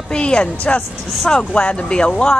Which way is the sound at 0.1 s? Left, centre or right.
Centre.